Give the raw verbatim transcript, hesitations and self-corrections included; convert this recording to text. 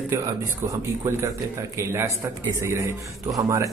अब इसको हम इक्वल करते हैं ताकि लास्ट तक ऐसा ही रहे। तो हमारा।